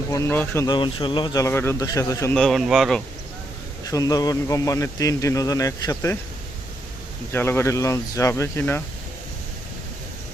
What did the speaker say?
15, সুন্দরবন 16, ঝালকাঠির উদ্দেশ্যে আছে সুন্দরবন 12। সুন্দরবন কোম্পানির তিনটি নৌযান একসাথে ঝালকাঠির লঞ্চ যাবে কিনা।